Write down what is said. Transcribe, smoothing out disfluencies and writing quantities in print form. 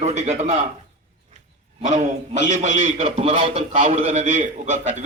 ఘటన మనము మళ్ళీ మళ్ళీ ఇక్కడ పునరావృతం కాకూడదు అనేది ఒక కఠిన.